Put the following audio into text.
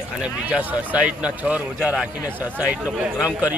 અને બીજા સસાઈટના 6 રોજા રાખીને સસાઈટનો પ્રોગ્રામ કરીએ.